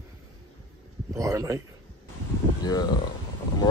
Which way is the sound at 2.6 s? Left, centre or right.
Centre.